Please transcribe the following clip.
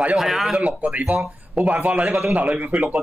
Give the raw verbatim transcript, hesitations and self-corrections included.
因為我哋去咗六個地方，冇辦法啦，一個鐘頭裏面去六個。